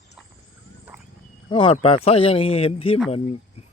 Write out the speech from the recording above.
มาฮอดปากซอยยังนี่เห็นทีมมัน